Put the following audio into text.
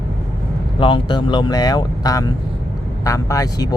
ลองเติมลมแล้วตามป้ายชี้